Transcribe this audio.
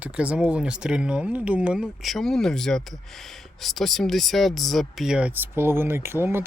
Таке замовлення стрільнуло. Ну, думаю, ну чому не взяти? 170 за 5,5 км.